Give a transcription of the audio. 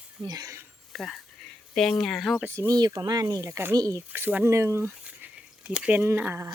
เนี่ยก็แปลงหญ้าเฮาก็สิมีอยู่ประมาณนี้แล้วก็มีอีกสวนหนึ่งที่เป็น